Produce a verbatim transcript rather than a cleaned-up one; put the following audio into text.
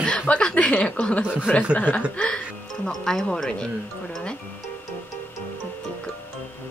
分かってへんやん、こんなところやったら。このアイホールにこれをね、塗っていく。